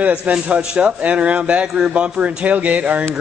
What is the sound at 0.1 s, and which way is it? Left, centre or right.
A man's voice, right.